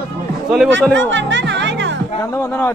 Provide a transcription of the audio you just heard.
Solibo, solibo. Gan do bondo noi.